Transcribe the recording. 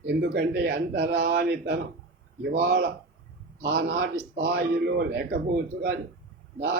ఎందుకంటే అంటరానితనం ఇవాళ ఆనాటి స్థాయిలో లేకపోవచ్చు, కానీ.